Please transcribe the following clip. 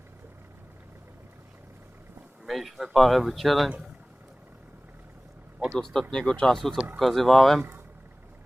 Mieliśmy parę wycieleń od ostatniego czasu, co pokazywałem.